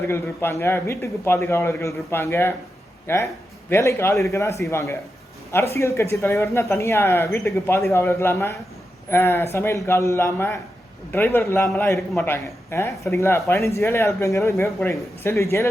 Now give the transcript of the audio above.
இருப்பாங்க, வீட்டுக்கு பாதுகாவலர்கள் இருப்பாங்க, வேலைக்கு ஆள் இருக்க தான் செய்வாங்க. அரசியல் கட்சி தலைவர்னால் தனியாக வீட்டுக்கு பாதுகாவலர் இல்லாமல், சமையலுக்கு ஆள் இல்லாமல், டிரைவர் இல்லாமலாம் இருக்க மாட்டாங்க. சரிங்களா? 15 வேலை ஆட்கள்ங்கிறது மிக குறைவு. செல்வி ஜெயலலிதா.